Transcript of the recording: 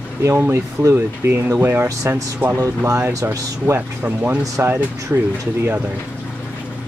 The only fluid being the way our sense-swallowed lives are swept from one side of true to the other.